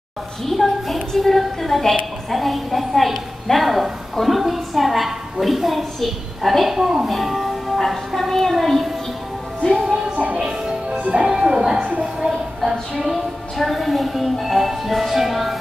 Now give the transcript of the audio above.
黄色い点字ブロックまでお下がりください。なお、この電車は折り返し可部方面秋亀山行き普通電車です。しばらくお待ちください。 A train terminating at Hiroshima.